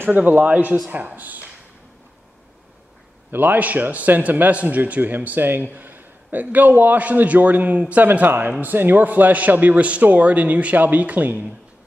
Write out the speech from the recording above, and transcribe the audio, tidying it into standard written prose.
Of Elijah's house. Elisha sent a messenger to him, saying, "Go wash in the Jordan 7 times, and your flesh shall be restored, and you shall be clean."